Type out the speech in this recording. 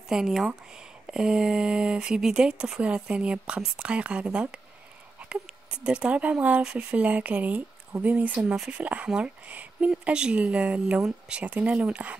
الثانية، في بداية التفويره الثانية ب5 دقائق هكذاك، حكمت درت 4 مغارف فلفل عكري أو بما يسمى فلفل أحمر من أجل اللون باش يعطينا لون أحمر.